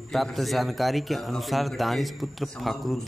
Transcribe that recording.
प्राप्त जानकारी के अनुसार दानिश पुत्र फखरुद्दीन।